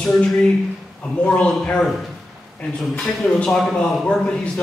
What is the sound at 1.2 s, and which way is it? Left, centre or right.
Speech, centre.